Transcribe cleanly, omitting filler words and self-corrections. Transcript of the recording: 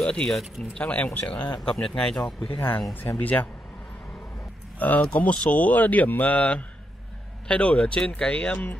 Thì chắc là em cũng sẽ cập nhật ngay cho quý khách hàng xem video. Có một số điểm thay đổi ở trên cái.